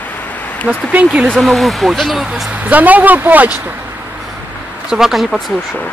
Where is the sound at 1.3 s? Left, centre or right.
Centre.